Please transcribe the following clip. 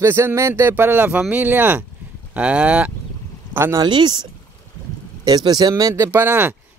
Especialmente para la familia Annalise, especialmente para